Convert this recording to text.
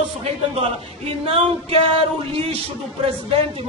Rei de Angola e não quero o lixo do presidente.